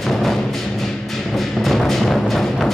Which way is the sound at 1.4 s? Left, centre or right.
Centre.